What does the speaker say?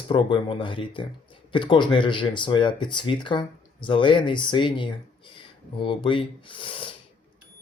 Спробуємо нагріти. Під кожний режим своя підсвітка: зелений, синій, голубий.